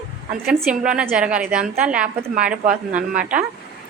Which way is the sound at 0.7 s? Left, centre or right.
Centre.